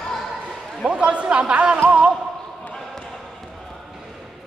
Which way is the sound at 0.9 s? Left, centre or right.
Right.